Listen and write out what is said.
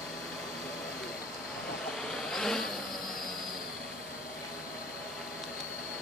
(no speech)